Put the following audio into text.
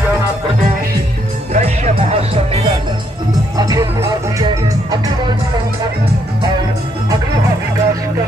हरियाणा प्रदेश वैश्य महासम्मेलन अखिल भारतीय अग्रवाल संघ और अग्रोहा विकास।